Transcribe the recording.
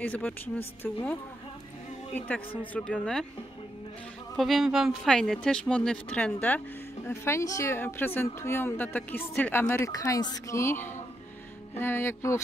I zobaczymy z tyłu. I tak są zrobione. Powiem Wam, fajne, też modne w trendach. Fajnie się prezentują na taki styl amerykański. Jak było w